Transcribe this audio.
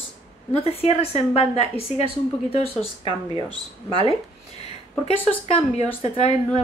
No te cierres en banda y sigas un poquito esos cambios, ¿vale? Porque esos cambios te traen nuevos.